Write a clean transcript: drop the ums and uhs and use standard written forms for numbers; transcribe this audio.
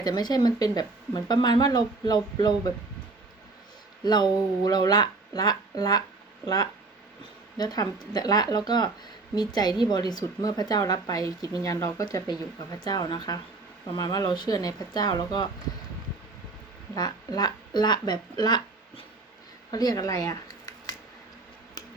แต่ไม่ใช่มันเป็นแบบเหมือนประมาณว่าเราแบบ เราละละละละ แล้วทำละแล้วก็มีใจที่บริสุทธิ์เมื่อพระเจ้ารับไปจิตวิญญาณเราก็จะไปอยู่กับพระเจ้านะคะ ประมาณว่าเราเชื่อในพระเจ้าแล้วก็ ละละละแบบละ เขาเรียกอะไรอะ